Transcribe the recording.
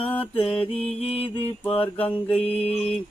தெரியுது பார் கங்கை.